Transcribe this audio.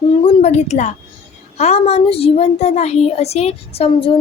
हुंगून बघितला. हा माणूस जिवंत नाही असे समजून.